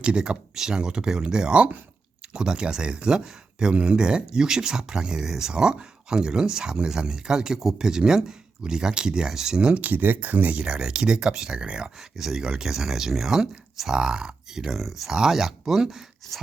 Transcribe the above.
기대값이라는 것도 배우는데요. 고등학교 가서 배우는데 64프랑에 대해서 확률은 4분의 3이니까 이렇게 곱해주면 우리가 기대할 수 있는 기대 금액이라 그래요. 기대값이라 그래요. 그래서 이걸 계산해주면 4, 1은 4, 약분.